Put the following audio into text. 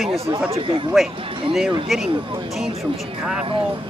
This in such a big way, and they were getting teams from Chicago.